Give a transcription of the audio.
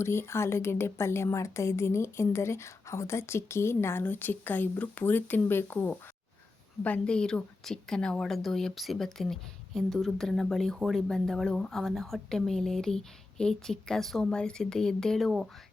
ಪೂರಿ ಆಲೂಗೆಡ್ಡೆ ಪಲ್ಯ ಮಾಡ್ತಾ ಇದ್ದೀನಿ ಎಂದರೆ, ಹೌದಾ ಚಿಕ್ಕಿ, ನಾನು ಚಿಕ್ಕ ಇಬ್ಬರು ಪೂರಿ ತಿನ್ನಬೇಕು. ಬಂದೇ ಇರು, ಚಿಕ್ಕನ ಒಡೆದು ಎಬ್ಬಿಸಿ ಬರ್ತೀನಿ ಎಂದು ರುದ್ರನ ಬಳಿ ಓಡಿ ಬಂದವಳು ಅವನ ಹೊಟ್ಟೆ ಮೇಲೇರಿ, ಏ ಚಿಕ್ಕ ಸೋಮಾರಿ ಸಿದ್ಧ ಎದ್ದೇಳು.